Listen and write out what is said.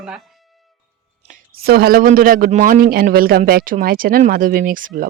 না। So hello বন্ধুরা, good morning and welcome back to my channel Madhabi mix blog.